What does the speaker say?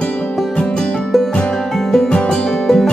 (no speech)